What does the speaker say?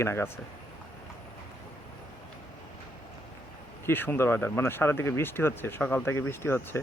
গাছে। কি সুন্দর ওয়েদার, মানে সারাদিকে বৃষ্টি হচ্ছে, সকাল থেকে বৃষ্টি হচ্ছে।